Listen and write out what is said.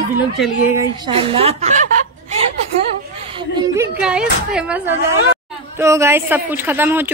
लोग चलिएगा इंशाल्लाह। इनकी गाइस फेमस हो जाएगा। तो गाइस सब कुछ खत्म हो चुका।